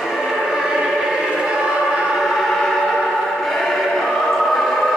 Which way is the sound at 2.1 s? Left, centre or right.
Centre.